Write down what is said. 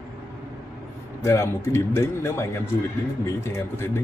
Đây là một cái điểm đến nếu mà anh em du lịch đến nước Mỹ thì anh em có thể đến.